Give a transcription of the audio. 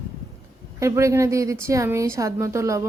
এরপর এখানে দিয়ে দিচ্ছি আমি স্বাদ মতো লবণ।